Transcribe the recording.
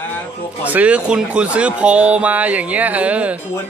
พวก ซื้อคุณซื้อโพลมาอย่างเงี้ยเออ คุณ